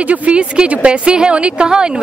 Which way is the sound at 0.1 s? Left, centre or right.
Right.